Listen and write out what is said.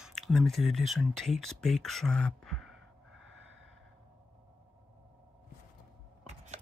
Limited edition Tate's Bake Shop.